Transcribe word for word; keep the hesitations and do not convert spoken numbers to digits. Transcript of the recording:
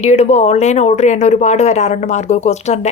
Video ഇടുമ്പോൾ online order ചെയ്യാൻ ഒരുപാട് വരാറുണ്ട് മാർഗോ കോസ്റ്ററിന്റെ.